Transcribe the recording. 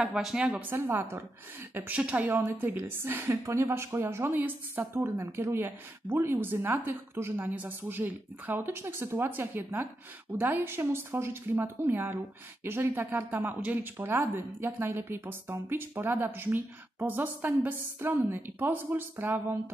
Tak właśnie jak obserwator, przyczajony tygrys, ponieważ kojarzony jest z Saturnem, kieruje ból i łzy na tych, którzy na nie zasłużyli. W chaotycznych sytuacjach jednak udaje się mu stworzyć klimat umiaru. Jeżeli ta karta ma udzielić porady, jak najlepiej postąpić, porada brzmi: pozostań bezstronny i pozwól sprawom.